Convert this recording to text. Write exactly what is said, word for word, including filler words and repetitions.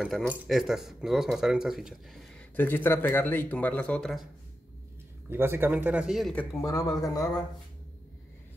Cuenta, ¿no? Estas, nos vamos a basar en estas fichas. Entonces el chiste era pegarle y tumbar las otras. Y básicamente era así, el que tumbara más ganaba.